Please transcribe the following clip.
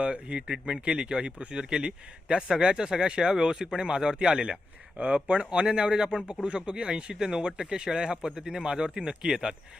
ही treatment केली किंवा ही procedure केली, त्या सगळ्याच्या सगळ्या शेळ्या व्यवस्थितपणे माझ्यावरती आलेल्या. पण on an average आपण पकडू शकतो की 80 ते 90% शेळ्या ह्या पद्धतीने माझ्यावरती नक्की येतात.